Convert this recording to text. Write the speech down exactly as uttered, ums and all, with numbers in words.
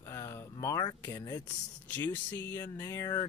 uh, mark, and it's juicy in there.